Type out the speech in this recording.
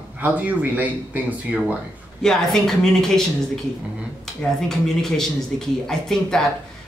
How do you relate things to your wife? Yeah, I think communication is the key. Yeah, I think communication is the key. I think that